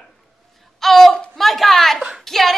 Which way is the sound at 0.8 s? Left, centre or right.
Centre.